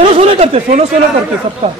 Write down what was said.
Solo solo करते, solo solo करते सबका।